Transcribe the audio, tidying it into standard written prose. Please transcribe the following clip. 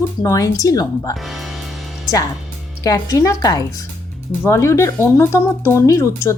Foot 9 ইঞ্চি লম্বা। 4. ক্যাটরিনা কাইফ। বলিউডের অন্যতম তন্নির উচ্চতা।